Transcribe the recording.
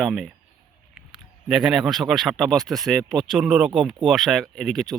গ্রামে। দেখেন এখন সকাল 7টা বাজতেছে, প্রচণ্ড রকম কুয়াশা এদিকে।